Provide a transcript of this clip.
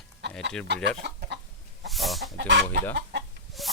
এটির ব্রিডার, এটি মহিলা।